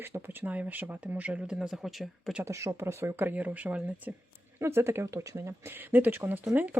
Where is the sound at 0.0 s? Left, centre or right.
Centre.